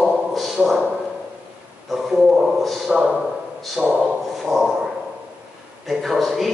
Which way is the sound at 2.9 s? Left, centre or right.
Centre.